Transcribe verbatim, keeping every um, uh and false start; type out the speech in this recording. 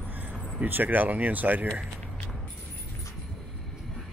You check it out on the inside here.